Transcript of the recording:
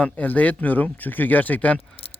Elde etmiyorum. Çünkü gerçekten.